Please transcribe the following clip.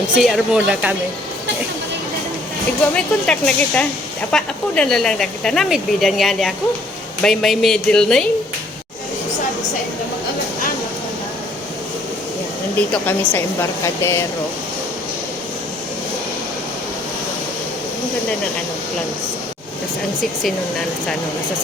CR muna kami. Igwa, may contact na kita. Apa, apo na lang na kita. Namidbidan nga ni ako. By my middle name. Sabi sa inyo, mag-anak-anak ka na. Yan, nandito kami sa Embarcadero. Ang ganda ng ano, plants. Tapos ang sexy nung nasa, ano, nasa.